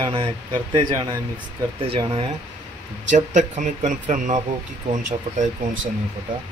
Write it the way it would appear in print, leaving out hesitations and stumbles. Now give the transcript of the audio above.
जाना है, करते जाना है, मिक्स करते जाना है, जब तक हमें कंफर्म ना हो कि कौन सा फटा है कौन सा नहीं फटा।